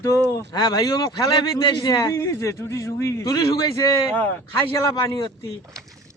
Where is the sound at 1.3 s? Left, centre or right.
Left.